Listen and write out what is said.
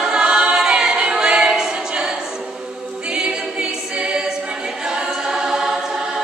Heart anyway, so just leave the pieces when you go.